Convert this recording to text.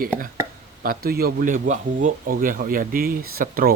Lah. Pah tu yo buleh buat huruk ore hok jadi stroke.